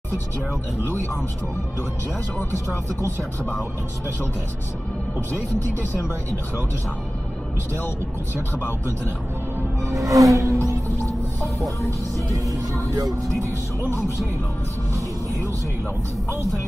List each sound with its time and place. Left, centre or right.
9.9 s speech: right
12.2 s speech: right